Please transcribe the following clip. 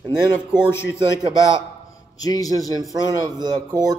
And then, of course, you think about Jesus in front of the court.